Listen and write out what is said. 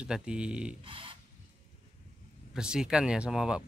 Sudah dibersihkan ya sama Pak.